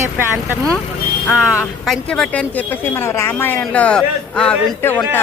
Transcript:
ప్రాంతము పంచవటి అని చెప్పేసి మనం రామాయణంలో వింటూ ఉంటాం.